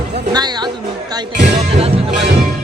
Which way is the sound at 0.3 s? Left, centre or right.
Centre.